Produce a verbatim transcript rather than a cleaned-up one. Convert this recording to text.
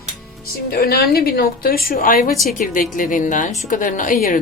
Şimdi önemli bir nokta, şu ayva çekirdeklerinden şu kadarını ayırdım.